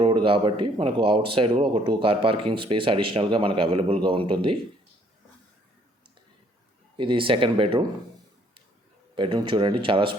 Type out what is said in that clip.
Road కాబట్టి మనకు out side కూడా ఒక 2 car parking space అడిషనల్గా మనకు అవైలబుల్గా ఉంటుంది. ఇది second bedroom. Bedroom చూడండి, చాలా.